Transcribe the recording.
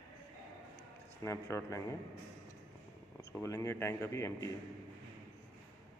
Snapshot लेंगे, उसको बोलेंगे टैंक अभी एम्प्टी है।